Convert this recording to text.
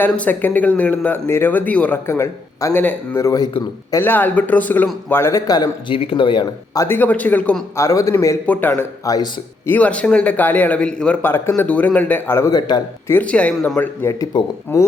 സെക്കൻഡുകൾ നീളുന്ന നിരവധി ഉറക്കങ്ങൾ അങ്ങനെ നിർവഹിക്കുന്നു. എല്ലാ ആൽബട്രോസുകളും വളരെ കാലം ജീവിക്കുന്നവയാണ്. അധിക പക്ഷികൾക്കും 60-ന് മേൽപോട്ടാണ് ആയുസ്. ഈ വർഷങ്ങളുടെ കാലയളവിൽ ഇവർ പറക്കുന്ന ദൂരങ്ങളുടെ അളവ് കേട്ടാൽ തീർച്ചയായും നമ്മൾ ഞെട്ടിപ്പോകും.